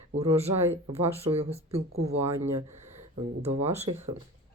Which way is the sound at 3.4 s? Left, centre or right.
Right.